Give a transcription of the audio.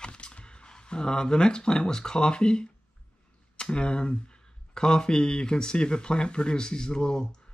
The next plant was coffee. And coffee, you can see the plant produces these little